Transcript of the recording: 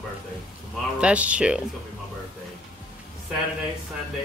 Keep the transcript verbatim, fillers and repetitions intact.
Birthday. Tomorrow. That's true. It's gonna be my birthday. Saturday, Sunday.